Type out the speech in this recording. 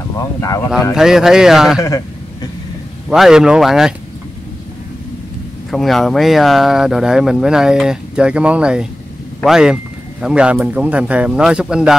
Món tạo làm thấy quá im luôn các bạn ơi. Không ngờ mấy đồ đệ mình bữa nay chơi cái món này quá im. Hổm gà mình cũng thèm thèm nói xúc ánh đa.